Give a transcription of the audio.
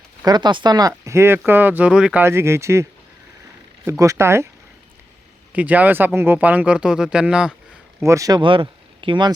करत असताना हे एक जरुरी काळजी घ्यायची एक गोष्ट आहे की ज्यावेळेस आपण गोपालन करतो तर त्यांना वर्षभर किमान.